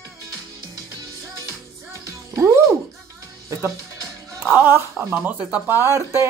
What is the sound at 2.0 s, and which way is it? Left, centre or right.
Music, right.